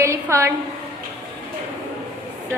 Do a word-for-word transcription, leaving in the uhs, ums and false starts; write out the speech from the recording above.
Elephant.